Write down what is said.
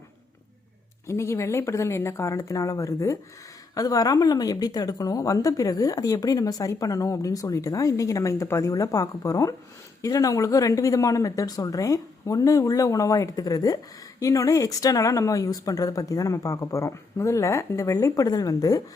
இன்றைக்கி வெள்ளைப்படுதல் என்ன காரணத்தினால வருது, அது வராமல் நம்ம எப்படி தடுக்கணும், வந்த பிறகு அதை எப்படி நம்ம சரி பண்ணணும் அப்படின்னு சொல்லிட்டு தான் இன்றைக்கி நம்ம இந்த பதிவில் பார்க்க போகிறோம். இதில் நான் உங்களுக்கு ரெண்டு விதமான மெத்தட் சொல்கிறேன். ஒன்று உள்ள உணவாக எடுத்துக்கிறது, இன்னொன்று எக்ஸ்டர்னலாக நம்ம யூஸ் பண்ணுறதை பற்றி தான் நம்ம பார்க்க போகிறோம். முதல்ல இந்த வெள்ளைப்படுதல் வந்து